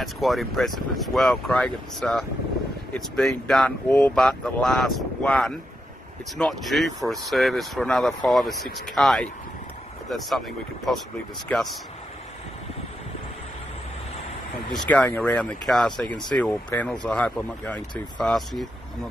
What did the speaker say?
That's quite impressive as well, Craig. It's been done all but the last one. It's not due for a service for another 5 or 6K, but that's something we could possibly discuss. I'm just going around the car so you can see all panels. I hope I'm not going too fast here. I'm not.